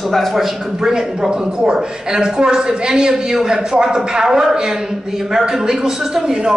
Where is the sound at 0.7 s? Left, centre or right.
Centre.